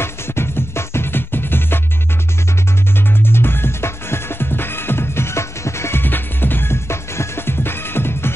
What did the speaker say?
(no speech)